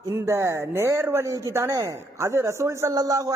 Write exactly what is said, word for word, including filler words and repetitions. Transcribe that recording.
இந்த நேர்வழிக்கு தானே. அது ரசூல் ஸல்லல்லாஹு.